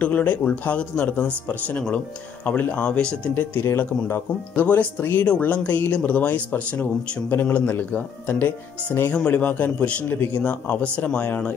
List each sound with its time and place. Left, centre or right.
0.0 s speech: centre
3.3 s speech: left